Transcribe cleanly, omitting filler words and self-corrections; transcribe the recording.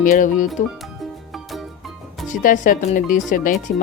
મેળવ્યું હતું. શીતળા સાતમને દિવસે દહીંથી.